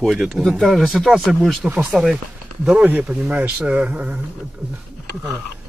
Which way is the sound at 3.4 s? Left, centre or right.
Right.